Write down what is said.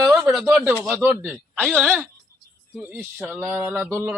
ওই বেটা, দৌড় দে বাবা, দৌড় দে। আইও, হ্যাঁ? তুই ইস শালা, আলা দৌড়।